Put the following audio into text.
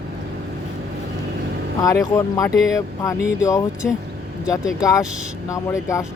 আর এখন মাঠে পানি দেওয়া হচ্ছে যাতে ঘাস না মরে, ঘাস।